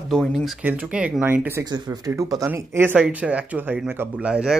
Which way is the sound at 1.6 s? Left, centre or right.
Right.